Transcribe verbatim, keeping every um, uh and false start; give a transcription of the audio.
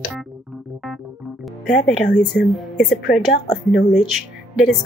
Capitalism is a product of knowledge that is